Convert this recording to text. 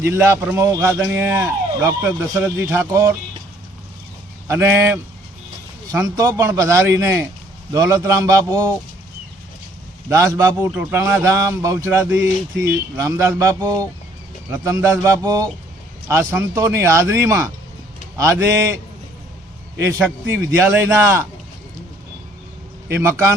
જિલ્લા પ્રમુખ આદરણીય ડૉક્ટર દશરથજી ઠાકોર અને સંતો પણ પધારીને દૌલતરામ બાપુ, દાસ બાપુ ટોટાણા ધામ, બહુચરાજીથી રામદાસ બાપુ, રતનદાસ બાપુ, આ સંતોની હાજરીમાં આજે એ શક્તિ વિદ્યાલયના એ મકાન.